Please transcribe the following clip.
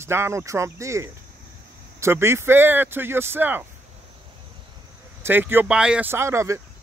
Donald Trump did. To be fair to yourself, take your bias out of it.